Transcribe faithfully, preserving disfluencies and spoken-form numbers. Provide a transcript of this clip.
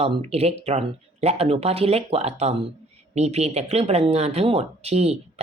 อม อิเล็กตรอน และอนุภาคที่เล็กกว่าอะตอม มีเพียงแต่คลื่นพลังงานทั้งหมดที่